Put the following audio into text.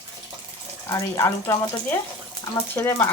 আর এই আলু টমেটো দিয়ে আমার ছেলে।